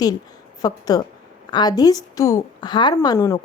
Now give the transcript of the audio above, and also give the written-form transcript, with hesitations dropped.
फक्त आधीच तू हार मानू नको.